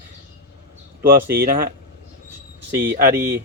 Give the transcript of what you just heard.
ตัวสีนะฮะ 4 RD.